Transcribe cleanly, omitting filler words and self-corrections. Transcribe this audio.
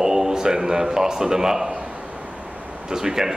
Walls and plaster them up this weekend.